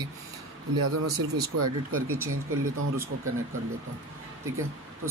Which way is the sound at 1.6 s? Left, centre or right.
Right.